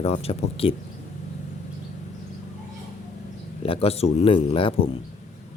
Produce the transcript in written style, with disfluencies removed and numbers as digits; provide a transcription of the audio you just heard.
รอบเฉพาะกิจ แล้วก็ 01 นะครับผม